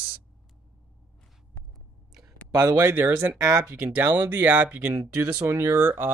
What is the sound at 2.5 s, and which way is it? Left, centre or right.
Speech, right.